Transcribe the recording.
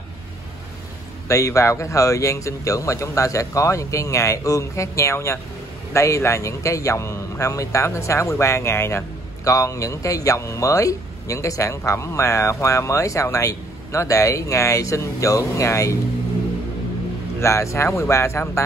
Tùy vào cái thời gian sinh trưởng mà chúng ta sẽ có những cái ngày ương khác nhau nha. Đây là những cái dòng 28 đến 63 ngày nè. Còn những cái dòng mới, những cái sản phẩm mà hoa mới sau này, nó để ngày sinh trưởng ngày là 63, 68.